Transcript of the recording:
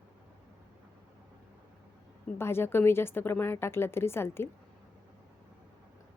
भाज्या कमी जास्त प्रमाणात टाकल्या तरी चालतील.